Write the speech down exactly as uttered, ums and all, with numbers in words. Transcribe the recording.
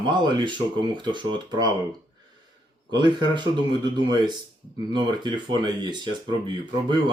Мало ли що, кому хто що відправив. Коли хорошо, думаю, додумаюсь, номер телефона є, зараз проб'ю. Пробив.